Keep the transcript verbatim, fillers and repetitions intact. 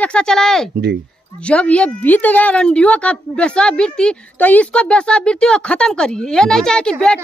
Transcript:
Rickshaw चलाए। जी। जब ये बीत गए रंडियों का वेश्यावृत्ति, तो इसको वेश्यावृत्ति को खत्म करिए। ये नहीं चाहे कि बेटी।